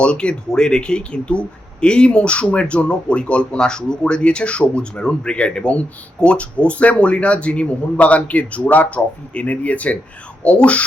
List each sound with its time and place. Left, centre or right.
0.0 s speech: centre